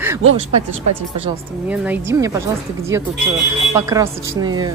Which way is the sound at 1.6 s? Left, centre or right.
Centre.